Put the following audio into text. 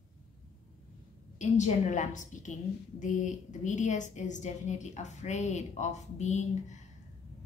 In general, I'm speaking, the BTS is definitely afraid of being